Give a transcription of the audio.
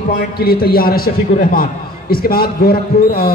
Point के लिए तैयार है शफीकुर रहमान। इसके बाद गोरखपुर और।